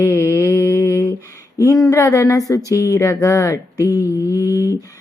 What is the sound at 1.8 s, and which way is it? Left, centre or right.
Speech, left.